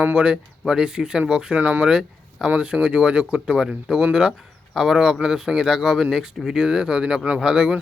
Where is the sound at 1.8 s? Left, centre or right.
Centre.